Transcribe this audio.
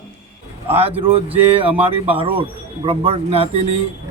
આજ રોજ જે અમારી બારોટ બ્રહ્મભટ્ટ જ્ઞાતિની